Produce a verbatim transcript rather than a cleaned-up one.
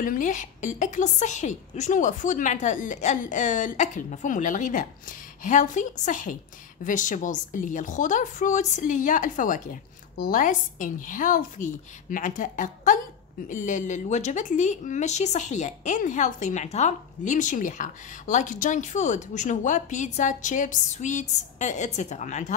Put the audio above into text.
مليح الأكل الصحي. وشنو هو food؟ معناتها الأكل، مفهوم ولا؟ الغذاء. Healthy صحي، vegetables اللي هي الخضر، fruits اللي هي الفواكه. Less unhealthy معناتها أقل الوجبات اللي ماشي صحية. Unhealthy معناتها اللي ماشي مليحة. Like junk food، وشنو هو؟ Pizza، chips، sweets، et cetera معناتها.